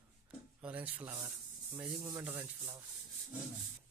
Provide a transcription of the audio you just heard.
Orange flower, magic moment orange flower.